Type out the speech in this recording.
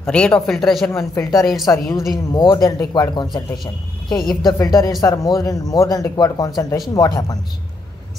Rate of filtration when filter aids are used in more than required concentration. Okay, if the filter aids are more than required concentration, what happens?